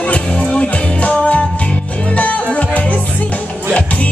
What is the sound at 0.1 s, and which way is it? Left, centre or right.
Music, left.